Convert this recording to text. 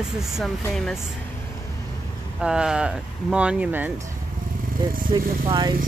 This is some famous monument. It signifies